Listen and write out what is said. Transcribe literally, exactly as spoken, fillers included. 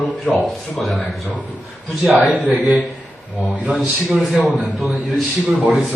필요 없을 거잖아요. 그죠? 굳이 아이들에게 뭐 이런 식을 세우는 또는 이런 식을 머릿속에